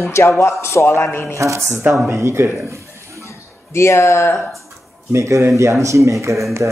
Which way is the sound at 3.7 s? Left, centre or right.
Left.